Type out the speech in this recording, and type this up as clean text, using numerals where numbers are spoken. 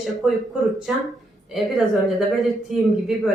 Koyup kurutacağım. Biraz önce de belirttiğim gibi böyle.